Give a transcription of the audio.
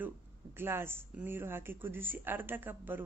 Glass ನೀರು ಹಾಕಿ ಕುದಿಸಿ ಅರ್ಧ ಕಪ್ ಬರುವ.